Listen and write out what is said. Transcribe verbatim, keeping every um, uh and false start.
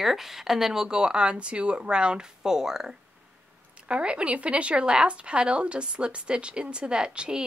And then we'll go on to round four. All right, when you finish your last petal, just slip stitch into that chain.